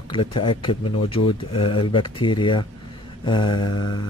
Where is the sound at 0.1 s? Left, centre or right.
Centre.